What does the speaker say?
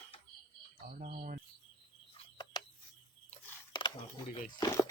അവിടെ. കൂടി ഗൈസ്.